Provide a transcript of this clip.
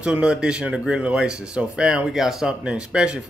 To another edition of the Grilling Oasis. So fam, we got something special.